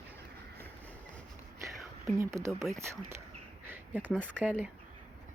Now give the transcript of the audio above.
Мені подобається, от, як на скелі.